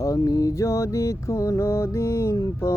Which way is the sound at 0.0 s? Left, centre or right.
Left.